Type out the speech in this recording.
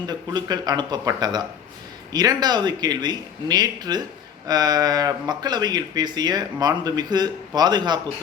இந்த குழுக்கள் அனுப்பப்பட்டதா? இரண்டாவது கேள்வி, நேற்று மக்களவையில் பேசிய மாண்புமிகு பாதுகாப்பு.